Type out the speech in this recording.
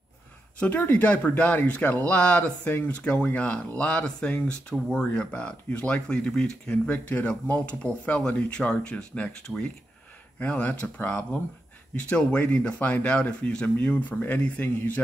So Dirty Diaper Donnie's got a lot of things going on, a lot of things to worry about. He's likely to be convicted of multiple felony charges next week. Well, that's a problem. He's still waiting to find out if he's immune from anything he's